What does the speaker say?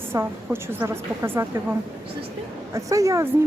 Хочу зараз показати вам. А це я знімаю.